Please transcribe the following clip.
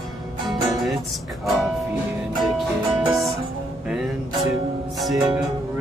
And then it's coffee and a kiss and two cigarettes.